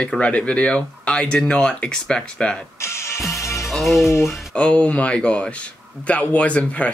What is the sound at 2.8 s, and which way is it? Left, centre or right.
Music, left.